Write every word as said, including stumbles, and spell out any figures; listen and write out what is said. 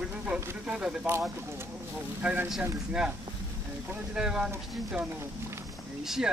ブルドーザーでバーッとこう平らにしちゃうんですが、この時代はあのきちんとあの石や。